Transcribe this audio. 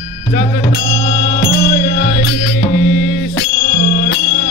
जगतया।